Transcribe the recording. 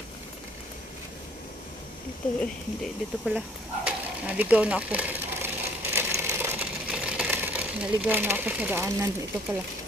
Dito, eh, hindi, dito pala. Naligaw na ako. Naligaw na ako sa daanan. Ito pala.